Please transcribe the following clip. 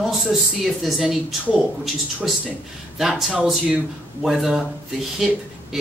Also see if there's any torque, which is twisting. That tells you whether the hip